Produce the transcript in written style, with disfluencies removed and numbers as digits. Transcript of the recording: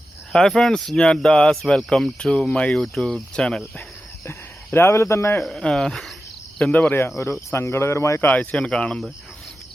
Hi friends, ഞാൻ Das. Welcome to my YouTube channel. രാവിലെ തന്നെ എന്താ പറയുക, ഒരു സങ്കടകരമായ കാഴ്ചയാണ് കാണുന്നത്.